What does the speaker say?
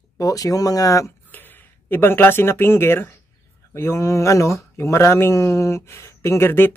Po, yung mga ibang klase na finger, yung ano, yung maraming finger dito.